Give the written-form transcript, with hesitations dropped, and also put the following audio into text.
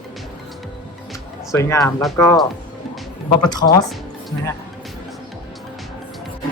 สวยงามแล้วก็ บาบาทอสนะฮะ